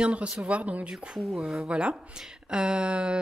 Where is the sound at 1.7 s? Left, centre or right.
Right.